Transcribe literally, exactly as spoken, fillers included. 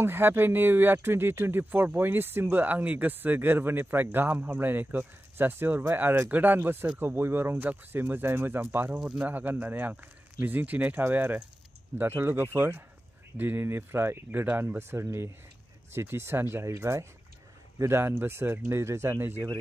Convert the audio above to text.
Happy new year twenty twenty four बयनिसिमबो आंनि गोसो गोरबोनिफ्राय गाहाम हामलायनायखौ जासिहरबाय आरो गोदान बोसोरखौ बयबो रंजा खुसियै मोजाङै मोजां बारहोहरनो हागोन होननानै आं मिजिंथिनाय थाबाय। आरो दाथ' लोगोफोर, दिनैनिफ्राय गोदान बोसोरनि सेथि सान जाहैबाय, गोदान बोसोर नैरोजा नैजिब्रै।